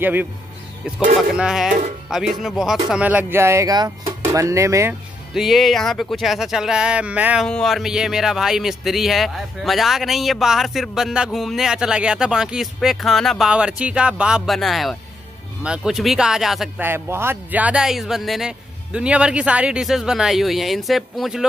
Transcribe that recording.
अभी इसको पकना है, अभी इसमें बहुत समय लग जाएगा बनने में। तो ये यहाँ पे कुछ ऐसा चल रहा है। मैं हूँ और ये मेरा भाई मिस्त्री है। मजाक नहीं, ये बाहर सिर्फ बंदा घूमने चला गया था, बाकी इस पे खाना बावर्ची का बाप बना है, कुछ भी कहा जा सकता है। बहुत ज़्यादा इस बंदे ने दुनिया भर की सारी डिशेस बनाई हुई हैं, इनसे पूछ लो।